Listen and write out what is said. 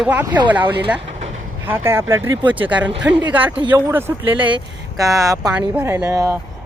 वाफ्यावर लावलेला हा काय आपला ड्रिपच आहे, कारण थंडी गारठ एवढं सुटलेलं आहे का पाणी भरायला.